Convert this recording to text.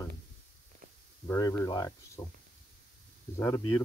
And very relaxed. So is that a beautiful